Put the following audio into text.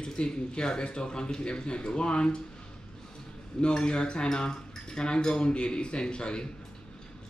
To taking care of yourself and getting everything that you want. Now you're kind of grounded essentially.